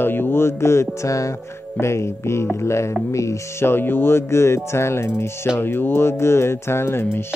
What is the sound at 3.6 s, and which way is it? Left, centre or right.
Speech, left.